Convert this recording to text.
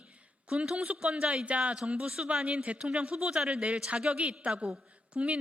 군 통수권자이자 정부 수반인 대통령 후보자를 낼 자격이 있다고 국민.